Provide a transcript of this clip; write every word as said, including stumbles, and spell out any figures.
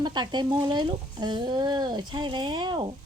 มาตักแตงโมเลยลูก เออ ใช่แล้ว